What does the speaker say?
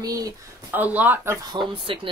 Me, a lot of homesickness.